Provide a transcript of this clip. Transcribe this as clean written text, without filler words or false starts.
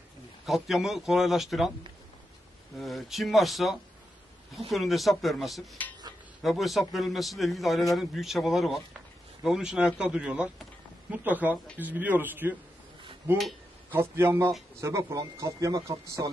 Katliamı kolaylaştıran kim varsa hukuk önünde hesap vermesi ve bu hesap verilmesiyle ilgili ailelerin büyük çabaları var. Ve onun için ayakta duruyorlar. Mutlaka biz biliyoruz ki bu katliama sebep olan, katliama katkı sağlayan